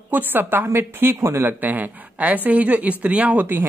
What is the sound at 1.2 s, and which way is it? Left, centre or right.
Speech, right.